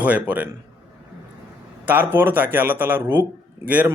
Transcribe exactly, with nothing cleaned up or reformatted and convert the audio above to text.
হয়ে পড়েন। তারপর তাকে আল্লাহ তাআলা রোগের।